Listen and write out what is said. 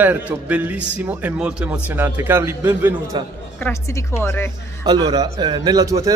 Concerto bellissimo e molto emozionante. Carly, benvenuta. Grazie di cuore. Allora, nella tua terra.